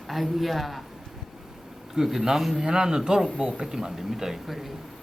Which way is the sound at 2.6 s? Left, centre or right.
Right.